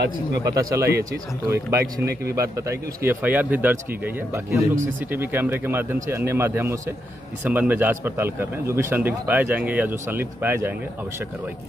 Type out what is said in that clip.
बातचीत में पता चला ये चीज़, तो एक बाइक छीनने की भी बात बताई गई, उसकी एफआईआर भी दर्ज की गई है। बाकी हम लोग सीसीटीवी कैमरे के माध्यम से, अन्य माध्यमों से इस संबंध में जांच पड़ताल कर रहे हैं। जो भी संदिग्ध पाए जाएंगे या जो संलिप्त पाए जाएंगे, आवश्यक कार्रवाई की।